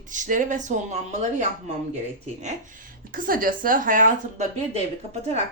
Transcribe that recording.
Bitişleri ve sonlanmaları yapmam gerektiğini, kısacası hayatımda bir devri kapatarak.